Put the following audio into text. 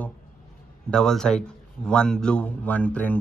Double side, one blue, one print.